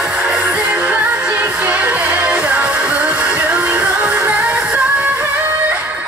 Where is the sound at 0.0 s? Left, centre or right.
Centre.